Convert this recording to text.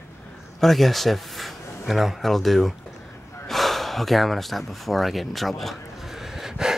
But I guess if, you know, that'll do. Okay, I'm gonna stop before I get in trouble.